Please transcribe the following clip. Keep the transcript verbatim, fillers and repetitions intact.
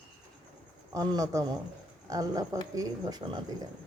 অন্যতম। আল্লাহ পাকই ঘোষণা দিলেন।